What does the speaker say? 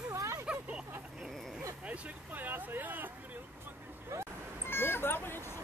Aí chega o palhaço aí, ah, não dá pra gente.